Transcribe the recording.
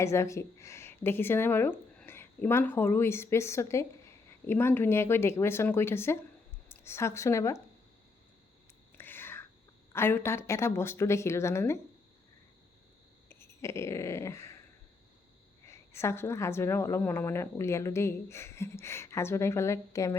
যাওক সি। দেখিছেনে বাৰু, ইমান সৰু স্পেচতে ইমান ধুনীয়াকৈ ডেক'ৰেশ্যন কৰি থৈছে, চাওকচোন এবাৰ। আৰু তাত এটা বস্তু দেখিলোঁ, জানেনে? চাওকচোন, হাজবেণ্ডক অলপ মনে মনে উলিয়ালোঁ দেই। হাজবেণ্ডে ইফালে কেমেৰা।